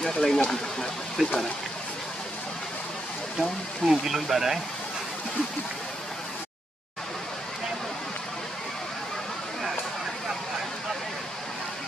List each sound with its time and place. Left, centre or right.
0.3 s speech: centre
1.2 s speech: centre
3.3 s speech: centre